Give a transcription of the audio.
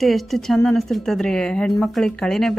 ಎಷ್ಟು ಚಂದ ಅನಿಸ್ತಿರ್ತದ್ರಿ ಹೆಣ್ಮಕ್ಳಿಗೆ ಕಳಿನೇ.